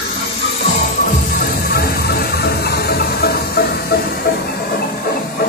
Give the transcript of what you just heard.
(no speech)